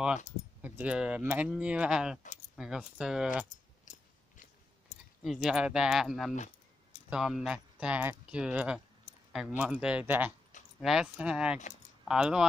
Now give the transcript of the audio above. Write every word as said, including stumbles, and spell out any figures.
Hogy mennyivel, meg azt így de nem tudom nektek megmondani, de lesznek. Aloha.